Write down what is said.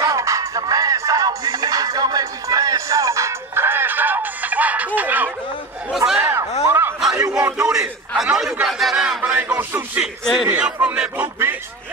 The mask out, these niggas gon' make me flash out. Crash out. What's up? How you gon' do this? I know you got that iron, but I ain't gon' shoot shit. See me, I'm from that boot, bitch.